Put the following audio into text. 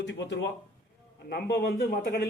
110 ரூபா. நம்ம வந்து மற்ற கடையில்.